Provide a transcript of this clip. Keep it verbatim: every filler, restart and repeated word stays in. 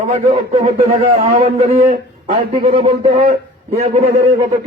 সবাইকে ঐক্যবদ্ধ থাকার আহ্বান জানিয়ে আরেকটি কথা বলতে হয়, মিয়াকো বাজারে গত।